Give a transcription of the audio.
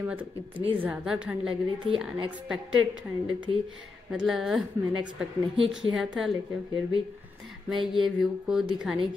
मतलब इतनी ज़्यादा ठंड लग रही थी, अनएक्सपेक्टेड ठंड थी, मतलब मैंने एक्सपेक्ट नहीं किया था, लेकिन फिर भी मैं ये व्यू को दिखाने।